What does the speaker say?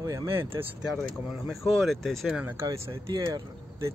Obviamente, eso te arde como los mejores, te llenan la cabeza de tierra, de